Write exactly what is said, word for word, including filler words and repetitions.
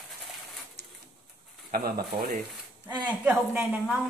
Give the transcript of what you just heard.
Cảm ơn bà cố đi. Đây này, cái hộp này là ngon.